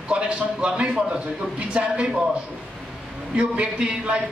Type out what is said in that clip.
Correction गर्नै पर्दछ। यो विचारकै बहस हो। यो व्यक्तिलाई।